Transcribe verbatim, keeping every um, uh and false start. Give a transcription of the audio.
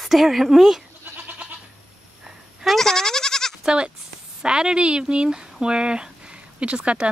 Stare at me. Hi guys. So it's Saturday evening where we just got done.